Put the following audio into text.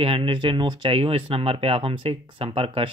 Hand written notes चाहिए हो इस नंबर पे आप हमसे संपर्क कर।